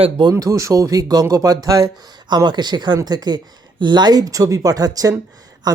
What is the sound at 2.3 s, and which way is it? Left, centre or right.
Speech, right.